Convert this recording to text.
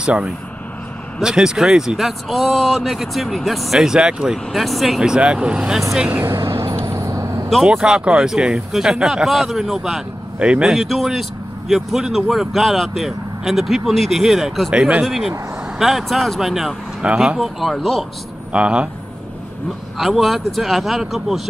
On me. It's crazy. That's all negativity. That's Satan. Exactly. That's Satan. Exactly. That's Satan. Don't Four cop cars came. Because you're not bothering nobody. Amen. What you're doing is you're putting the word of God out there. And the people need to hear that because we are living in bad times right now. And people are lost. I will have to tell you, I've had a couple of